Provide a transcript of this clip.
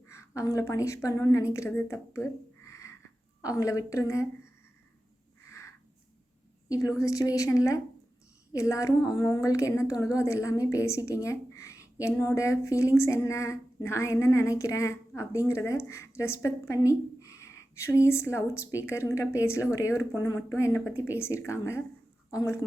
அவங்கள பனிஷ் பண்ணணுன்னு நினைக்கிறது தப்பு. அவங்கள விட்டுருங்க. இவ்வளோ சுச்சுவேஷனில் எல்லோரும் அவங்கவுங்களுக்கு என்ன தோணுதோ அது எல்லாமே பேசிட்டீங்க. என்னோடய ஃபீலிங்ஸ் என்ன, நான் என்ன நினைக்கிறேன் அப்படிங்கிறத ரெஸ்பெக்ட் பண்ணி ஸ்ரீஸ் லவுட் ஸ்பீக்கருங்கிற பேஜில் ஒரே ஒரு பொண்ணு மட்டும் என்னை பற்றி பேசியிருக்காங்க. அவங்களுக்கு.